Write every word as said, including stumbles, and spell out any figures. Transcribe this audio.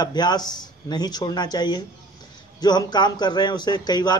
अभ्यास नहीं छोड़ना चाहिए। जो हम काम कर रहे हैं उसे कई बार।